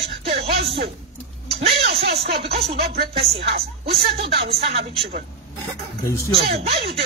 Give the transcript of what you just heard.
To hustle. Many of us come because we not break person house. We settle down, we start having children. Then you see So why you dey?